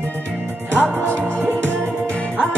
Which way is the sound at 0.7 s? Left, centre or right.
Left.